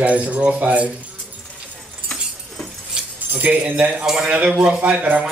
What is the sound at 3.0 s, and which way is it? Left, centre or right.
Keys jangling, centre.